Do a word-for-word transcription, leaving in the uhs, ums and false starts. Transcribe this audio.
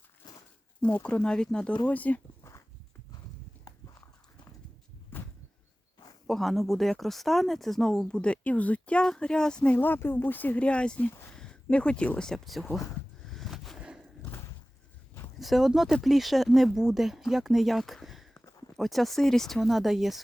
Мокро навіть на дорозі. Погано буде, як розтане, це знову буде і взуття грязне, і лапи в бусі грязні. Не хотілося б цього. Все одно тепліше не буде, як не як. Оця сирість, вона дає.